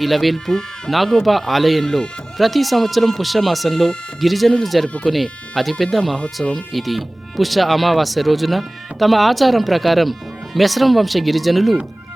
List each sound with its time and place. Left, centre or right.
0.0 s speech: centre
6.1 s speech: centre
6.5 s speech: centre